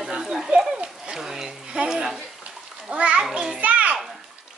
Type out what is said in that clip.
我们来比赛。